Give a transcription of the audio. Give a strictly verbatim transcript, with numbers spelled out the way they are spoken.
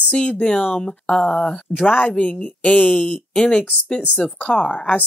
See them uh, driving a inexpensive car. I